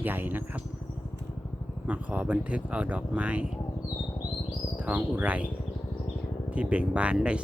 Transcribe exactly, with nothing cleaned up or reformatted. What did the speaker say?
ใหญ่นะครับ มาขอบันทึกเอาดอกไม้ ทองอุไร ที่เบ่งบานได้